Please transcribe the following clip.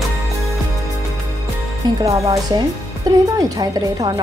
မင်္ဂလာပါရှင်။တနင်္သာရီတိုင်းသတင်းဌာန။